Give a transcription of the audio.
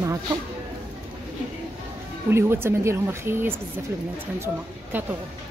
هكا، واللي هو الثمن ديالهم رخيص بزاف البنات. ها نتوما 4 اورو.